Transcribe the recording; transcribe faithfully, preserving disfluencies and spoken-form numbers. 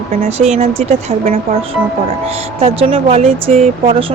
না, সেই এনার্জিটা থাকবে না পড়াশোনা করার। তার জন্য বলে যে পড়াশোনা।